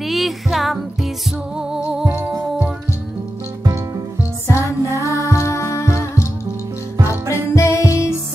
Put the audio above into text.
Hampisun. Sana, aprende.